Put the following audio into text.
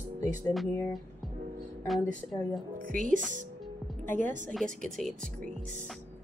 Place them here around this area. Crease, I guess you could say it's crease.